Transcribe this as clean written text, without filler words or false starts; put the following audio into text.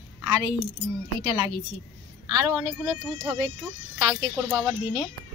আর এইটা লাগিয়েছি। আরও অনেকগুলো তুলতে হবে একটু, কালকে করবো আবার দিনে।